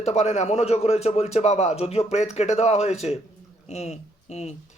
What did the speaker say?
পারেন, এমনও যোগ রয়েছে বলছে বাবা, যদিও প্রেত কেটে দেওয়া হয়েছে। হুম হুম।